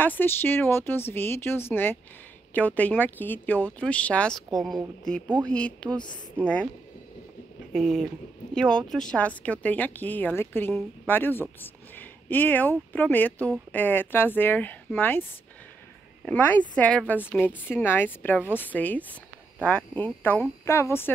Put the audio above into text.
Assistir outros vídeos, né, que eu tenho aqui de outros chás, como de burritos, né, e outros chás que eu tenho aqui, alecrim, vários outros. E eu prometo trazer mais ervas medicinais para vocês, tá? Então, para você